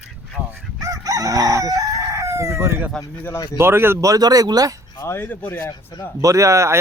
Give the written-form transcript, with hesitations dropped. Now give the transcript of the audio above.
হ্যাঁ, এই যে বড়ি গাছ আমি নিজে লাগাইছি। বড় বড়ি ধরে এগুলা? হ্যাঁ, এই যে বড়ি আয়া করছে না। বড়ি।